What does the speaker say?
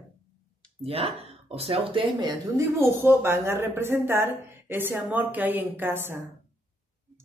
¿Ya? O sea, ustedes mediante un dibujo van a representar ese amor que hay en casa.